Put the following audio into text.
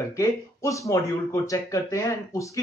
करके उस मॉड्यूल को चेक करते हैं एंड उसकी।